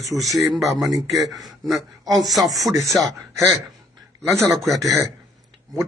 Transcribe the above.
Sosé, n ba Maninke, on s'en fout de ça. He, Lansana Kouyaté, he.